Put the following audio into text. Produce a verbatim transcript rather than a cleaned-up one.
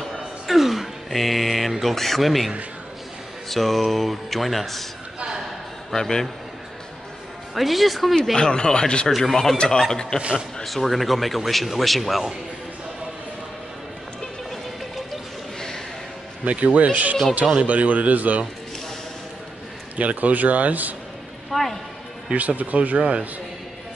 And go swimming. So join us. Right, babe? Why'd you just call me babe? I don't know. I just heard your mom talk. So we're gonna go make a wish in the wishing well. Make your wish. Don't tell anybody what it is, though. You gotta close your eyes. Why? You just have to close your eyes.